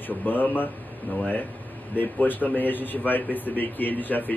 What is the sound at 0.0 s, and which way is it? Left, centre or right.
A man's voice, left.